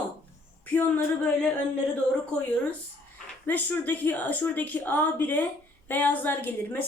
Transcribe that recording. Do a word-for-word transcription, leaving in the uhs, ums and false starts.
Piyonları böyle önlere doğru koyuyoruz. Ve şuradaki şuradaki A bire beyazlar gelir. Mesela.